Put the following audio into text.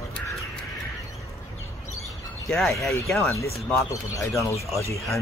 G'day, how you going? This is Michael from O'Donnell's Aussie Home.